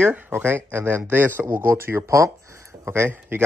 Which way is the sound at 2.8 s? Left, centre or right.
Right.